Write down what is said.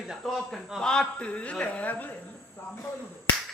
Token, പാട്ട്, lab, എല്ലാം സംഭവം.